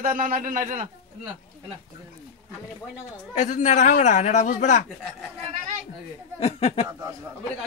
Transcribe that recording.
না, না, না, না, না, না। Eto nera ha bera, nera bus bera.